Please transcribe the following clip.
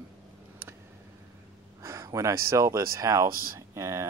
When I sell this house,